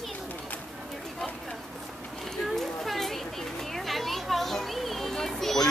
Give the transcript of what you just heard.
Thank you. Happy Halloween. What do